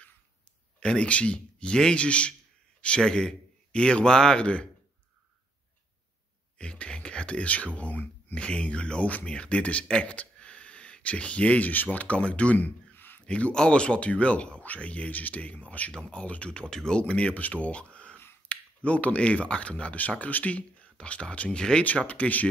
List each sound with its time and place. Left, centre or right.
0.7 s a man's voice: left
6.6 s a man's voice: left
12.9 s a sound: left
13.2 s a man's voice: left
15.9 s a man's voice: left
17.1 s speech: left
20.0 s speech: left
21.8 s speech: left